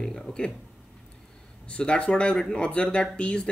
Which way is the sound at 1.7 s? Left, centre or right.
Left.